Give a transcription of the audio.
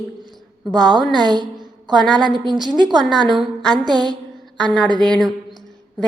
బావున్నాయి, కొనాలనిపించింది కొన్నాను అంతే అన్నాడు వేణు.